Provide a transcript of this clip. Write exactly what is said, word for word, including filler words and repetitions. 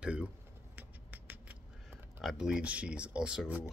Pooh. I believe she's also